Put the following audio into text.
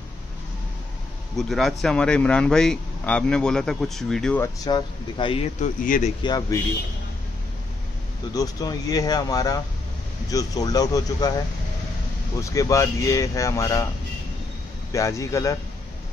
गुजरात से हमारे इमरान भाई, आपने बोला था कुछ वीडियो अच्छा दिखाइए, तो ये देखिए आप वीडियो। तो दोस्तों ये है हमारा जो सोल्ड आउट हो चुका है। उसके बाद ये है हमारा प्याजी कलर।